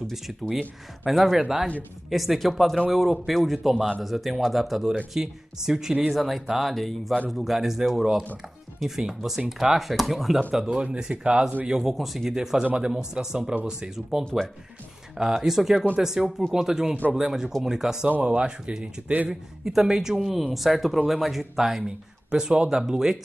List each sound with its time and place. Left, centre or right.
0.1 s speech: centre
10.7 s speech: centre
11.6 s speech: centre
18.2 s speech: right
19.6 s speech: centre
22.3 s speech: centre